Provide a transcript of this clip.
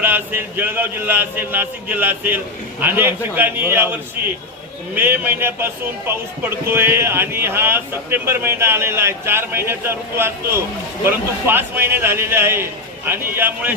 असेल, जळगाव जिल्हा असेल, नाशिक जिल्हा असेल, अनेक ठिकाणी यावर्षी मे महिन्यापासून पाऊस पडतोय आणि हा सप्टेंबर महिना आलेला आहे. 4 महिन्याचा ऋतू असतो, परंतु 5 महिने झालेले आहे आणि यामुळे.